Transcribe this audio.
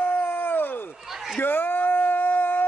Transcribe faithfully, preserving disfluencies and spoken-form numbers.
เยอะ